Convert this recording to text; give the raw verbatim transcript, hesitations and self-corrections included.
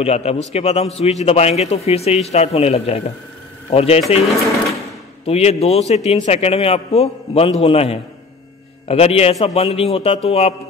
हो जाता है। उसके बाद हम स्विच दबाएंगे तो फिर से ही स्टार्ट होने लग जाएगा और जैसे ही तो ये दो से तीन सेकंड में आपको बंद होना है। अगर ये ऐसा बंद नहीं होता तो आप।